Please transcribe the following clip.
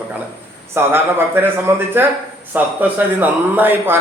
സാധാരണ ഭക്തരെ സംബന്ധിച്ച് സപ്തശതി നന്നായി.